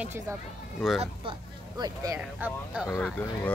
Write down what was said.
Branches up. Where? Up, right there. Up, Oh, right there.